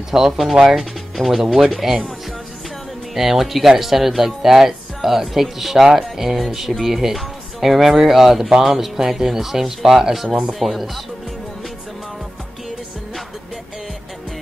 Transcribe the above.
Telephone wire and where the wood ends. And once you got it centered like that, take the shot and it should be a hit. And remember, the bomb is planted in the same spot as the one before this.